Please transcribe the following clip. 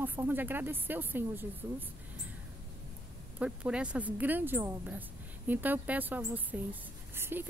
Uma forma de agradecer ao Senhor Jesus por essas grandes obras. Então eu peço a vocês, fiquem.